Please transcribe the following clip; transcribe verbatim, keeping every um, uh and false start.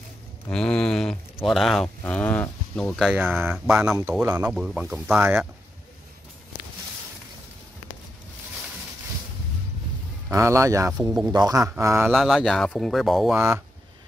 Ừ, quá đã không? À, nuôi cây à, ba năm tuổi là nó bự bằng cùm tay á. À, lá già phun bông giọt ha, à, lá lá già phun cái bộ à,